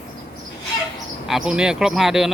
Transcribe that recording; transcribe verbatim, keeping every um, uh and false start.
อ่าพรุ่งนี้ครบห้าเดือน